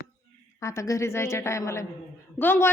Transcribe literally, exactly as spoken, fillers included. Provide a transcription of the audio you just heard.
आता घरी जायच्या टायमाला गंगू.